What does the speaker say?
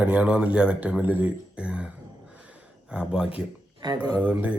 കണിയാണോന്നില്ല ഏറ്റവും വലിയൊരു ഭാഗ്യം. അതുകൊണ്ട്.